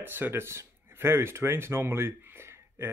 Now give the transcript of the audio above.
So that's very strange. Normally